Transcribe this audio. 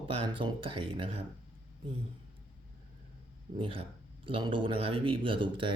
ปานทรงไก่นะครับ นี่ครับ ลองดูนะครับพี่ๆเผื่อถูกใจ